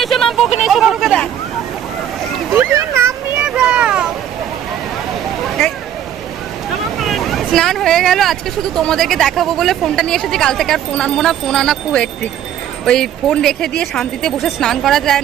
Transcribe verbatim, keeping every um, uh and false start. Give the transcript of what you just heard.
এসো মাম্পু, ওখানে এসো। দিদি, নামিয়ে দাও। এই, স্নান হয়ে গেল। আজকে শুধু তোমাদেরকে দেখাবো বলে ফোনটা নিয়ে এসেছি, কাল থেকে আর ফোন আনবো না। ফোন আনা খুব হেট্রিক, ওই ফোন রেখে দিয়ে শান্তিতে বসে স্নান করা যায়।